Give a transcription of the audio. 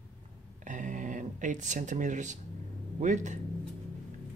and 8 centimeters width.